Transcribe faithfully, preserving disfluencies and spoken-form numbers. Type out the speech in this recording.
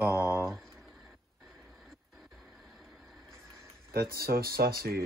Aw. That's so sussy.